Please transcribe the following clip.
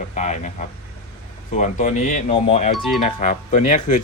ตายนะครับ ส่วนตัวนี้ No more algae นะครับ ตัวนี้คือ